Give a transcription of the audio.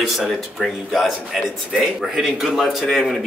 Excited to bring you guys an edit today. We're hitting GoodLife today. I'm going to be